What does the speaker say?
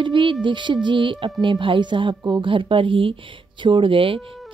फिर भी दीक्षित जी अपने भाई साहब को घर पर ही छोड़ गए।